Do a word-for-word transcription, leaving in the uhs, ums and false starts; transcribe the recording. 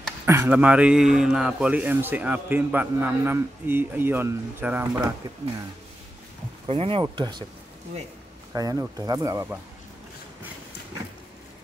Lemari Napoli M C A B empat enam enam I Ion, cara merakitnya. Kayaknya ini udah sih. Kayaknya udah, tapi nggak apa-apa.